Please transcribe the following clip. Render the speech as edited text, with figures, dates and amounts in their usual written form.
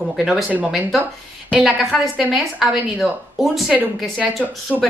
Como que no ves el momento. En la caja de este mes ha venido un serum que se ha hecho súper